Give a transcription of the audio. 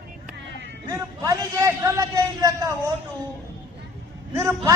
మీరు పని చేసిన వాళ్ళకే ఇల్లక్క ఓటు. మీరు.